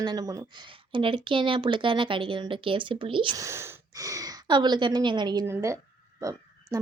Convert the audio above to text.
തന്നെ പോന്നു. അതിന്റെ ഇടയ്ക്ക് ഞാൻ ആ പുള്ളിക്കാരനെ കാണിക്കുന്നുണ്ട്, KFC പുള്ളി. ആ പുള്ളിക്കാരനെ ഞാൻ കാണിക്കുന്നുണ്ട്. അപ്പം.